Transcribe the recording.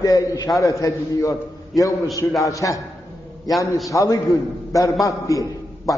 İşaret ediliyor. Yevm-i sülase, yani salı gün berbat bir.